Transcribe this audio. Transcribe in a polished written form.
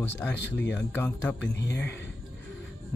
Was actually gunked up in here.